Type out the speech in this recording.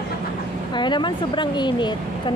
Ay naman, sobrang init.